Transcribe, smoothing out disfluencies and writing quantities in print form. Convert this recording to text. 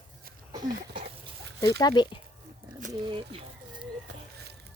Tabi-tabi. Tabi.